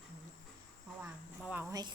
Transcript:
มาวางไว้ให้